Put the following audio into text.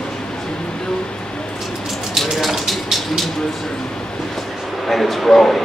Continue to do. Right, have a seat. Please enjoy the ceremony. And it's growing.